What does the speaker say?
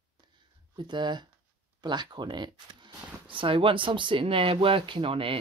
with the black on it. So once I'm sitting there working on it,